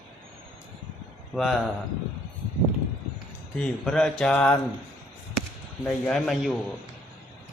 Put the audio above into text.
ว่าที่พระอาจารย์ได้ย้ายมาอยู่